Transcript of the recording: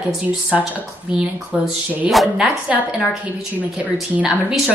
Gives you such a clean and close shave. But next up in our KP Treatment Kit routine, I'm gonna be showing